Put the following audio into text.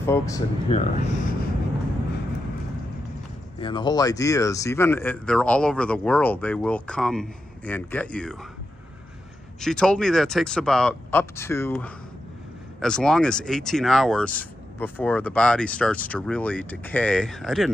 Folks in here. And the whole idea is, even they're all over the world, they will come and get you. She told me that it takes about up to as long as 18 hours before the body starts to really decay. I didn't